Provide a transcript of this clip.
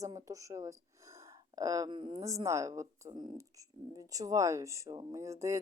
Заметушилась. Не знаю, от, відчуваю, що мені здається.